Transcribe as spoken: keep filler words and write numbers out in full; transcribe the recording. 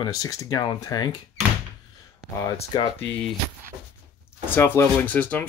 In a sixty gallon tank. Uh, it's got the self-leveling system.